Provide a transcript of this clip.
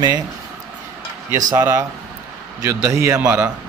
में ये सारा जो दही है हमारा।